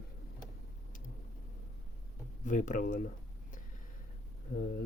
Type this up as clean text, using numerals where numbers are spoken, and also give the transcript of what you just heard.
Виправлена.